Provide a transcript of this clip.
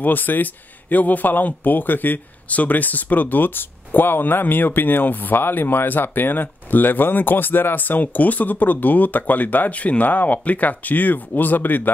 Vocês, eu vou falar um pouco aqui sobre esses produtos, qual, na minha opinião, vale mais a pena, levando em consideração o custo do produto, a qualidade final, aplicativo, usabilidade.